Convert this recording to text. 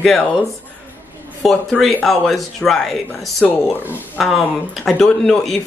Girls for 3 hours drive. So I don't know if